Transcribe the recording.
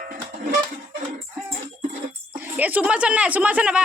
ஏ சும்மா சொன்ன, சும்மா சொன்ன, வா.